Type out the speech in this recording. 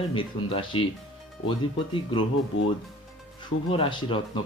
মিথুন রাশি, অধিপতি গ্রহ বুধ, শুভ রাশি রত্ন।